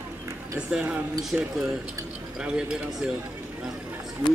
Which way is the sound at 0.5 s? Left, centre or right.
Centre.